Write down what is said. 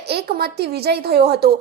એક મતથી વિજય થયો હતો.